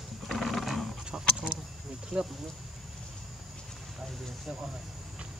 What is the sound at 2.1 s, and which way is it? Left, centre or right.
Speech, right.